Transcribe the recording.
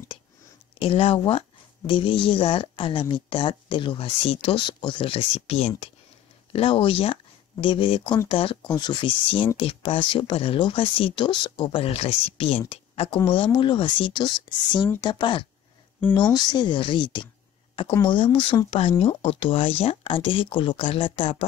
El agua debe llegar a la mitad de los vasitos o del recipiente. La olla debe de contar con suficiente espacio para los vasitos o para el recipiente. Acomodamos los vasitos sin tapar, no se derriten. Acomodamos un paño o toalla antes de colocar la tapa.